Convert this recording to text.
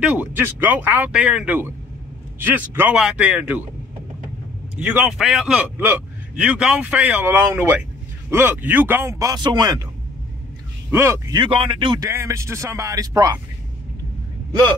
Do it. Just go out there and do it. Just go out there and do it. You gonna fail. Look. You gonna fail along the way. Look, you gonna bust a window. Look, you gonna do damage to somebody's property. Look.